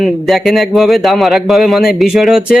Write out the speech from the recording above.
দেখেন একভাবে, দাম আর একভাবে। মানে বিষয়টা হচ্ছে।